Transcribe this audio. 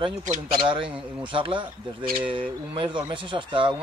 Año pueden tardar en usarla desde un mes, 2 meses hasta un